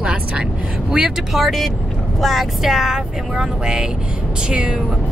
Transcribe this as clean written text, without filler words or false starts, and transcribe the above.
Last time. We have departed Flagstaff and we're on the way to